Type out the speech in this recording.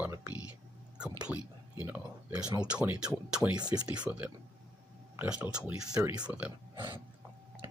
Going to be complete. You know, there's no 2050 for them. There's no 2030 for them.